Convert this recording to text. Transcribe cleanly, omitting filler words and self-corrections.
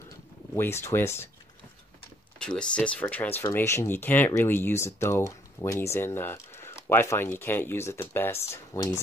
Waist twist to assist for transformation. You can't really use it though when he's in, I find you can't use it the best when he's